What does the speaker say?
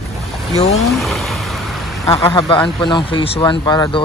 Yung kahabaan po ng phase 1 para doon.